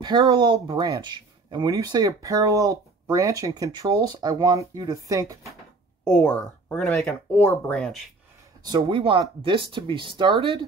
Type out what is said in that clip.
Parallel branch. And when you say a parallel branch in controls, I want you to think OR. We're going to make an OR branch. So we want this to be started.